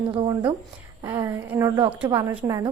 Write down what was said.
കൊണ്ടും എന്നോട് ഡോക്ടർ പറഞ്ഞിട്ടുണ്ടായിരുന്നു.